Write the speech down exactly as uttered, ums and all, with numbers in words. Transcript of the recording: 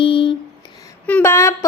बाप.